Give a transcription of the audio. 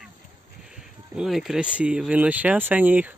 Ой, красивые. Но сейчас они их.